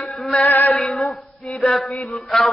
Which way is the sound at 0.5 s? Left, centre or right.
Left.